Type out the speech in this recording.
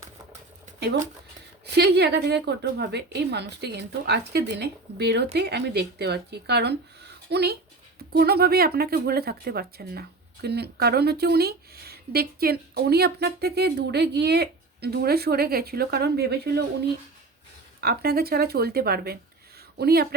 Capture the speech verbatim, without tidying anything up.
এবং সেই জায়গা থেকে কোনোভাবে এই মানুষটি কিন্তু আজকের দিনে বেরোতে আমি দেখতে পাচ্ছি, কারণ উনি কোনোভাবেই আপনাকে ভুলে থাকতে পারছেন না। কারণ হচ্ছে উনি দেখছেন উনি আপনার থেকে দূরে গিয়ে দূরে সরে গেছিলো, কারণ ভেবেছিল উনি আপনাকে ছাড়া চলতে পারবেন, উনি আপনার।